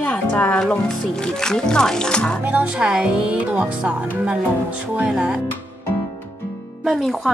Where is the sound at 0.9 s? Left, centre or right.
Centre.